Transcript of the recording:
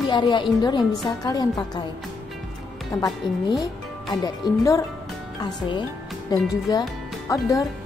Di area indoor yang bisa kalian pakai. Tempat ini ada indoor AC dan juga outdoor.